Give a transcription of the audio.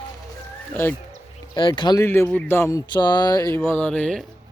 এক হালি লেবুর দাম চায় এই বাজারে।